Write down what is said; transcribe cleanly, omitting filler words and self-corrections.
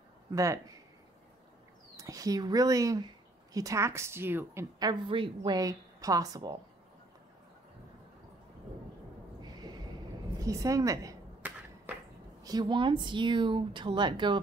That he taxed you in every way possible. He's saying that he wants you to let go of